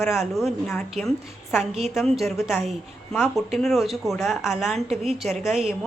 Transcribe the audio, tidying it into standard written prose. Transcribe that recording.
సంబరాలు, నాట్యం, సంగీతం జరుగుతాయి. మా పుట్టినరోజు కూడా అలాంటివి జరిగాయేమో.